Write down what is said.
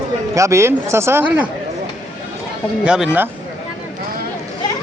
গাবিন চাচা? গাবিন না?